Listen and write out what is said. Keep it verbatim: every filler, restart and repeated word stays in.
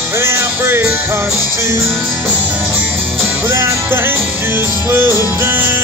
Maybe I break hearts too, but I think just slow down.